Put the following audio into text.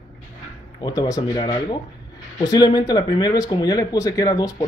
Ahorita vas a mirar algo. Posiblemente la primera vez, como ya le puse que era 2 por